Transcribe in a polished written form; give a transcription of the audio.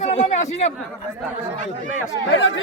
আমি আসি না। এটা।